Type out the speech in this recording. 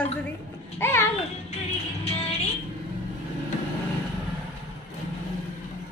ఏ ఆగు.